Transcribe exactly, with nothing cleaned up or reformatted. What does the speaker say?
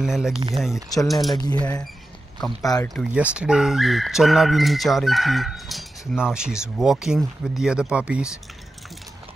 चलने लगी है, ये चलने लगी है। Compare to yesterday ये चलना भी नहीं चाह रही थी। So now she is walking with the other puppies.